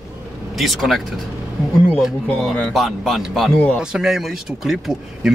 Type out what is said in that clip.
Disconnected. Nula, bukvalno od mene. Ban, ban, ban. Nula. To sam ja imao istu klipu i.